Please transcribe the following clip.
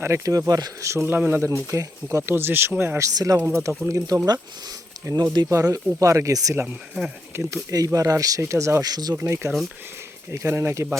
আরেকটি ব্যাপার শুনলাম এনাদের মুখে, গত যে সময় আসছিলাম আমরা তখন কিন্তু আমরা নদী পার হয়ে ওপার গেছিলাম, হ্যাঁ, কিন্তু এইবার আর সেইটা যাওয়ার সুযোগ নেই, কারণ এখানে নাকি।